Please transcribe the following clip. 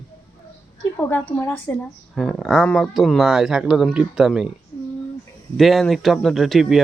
কি পোকা তোমার আছে না? হ্যাঁ, আমার তো নাই, থাকলে তো আমি টিপতামই। দেন একটু আপনারটা টিপি।